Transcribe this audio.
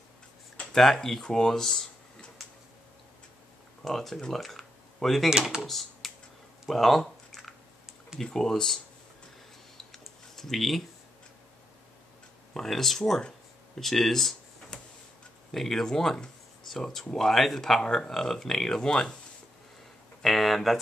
That equals, well, let's take a look. What do you think it equals? Well, it equals 3 minus 4, which is negative 1. So it's y to the power of negative 1. And that's